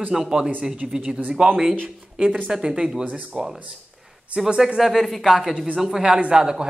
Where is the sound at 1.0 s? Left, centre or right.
Right.